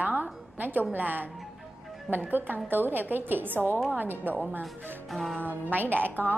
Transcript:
Đó, nói chung là mình cứ căn cứ theo cái chỉ số nhiệt độ mà máy đã có.